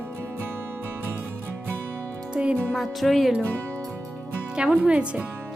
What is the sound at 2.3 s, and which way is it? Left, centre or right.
Speech, right.